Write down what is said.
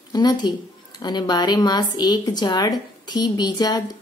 નથી અને બારે માસ એક ઝાડથી બીજા.